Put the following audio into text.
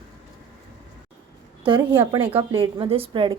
तर ही आपण एका प्लेटमध्ये स्प्रेड.